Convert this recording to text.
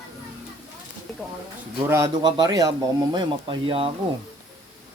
Sigurado ka pare ha, baka mamaya mapahiya ako.